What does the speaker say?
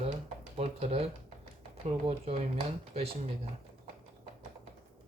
볼트를 풀고 조이면 끝입니다.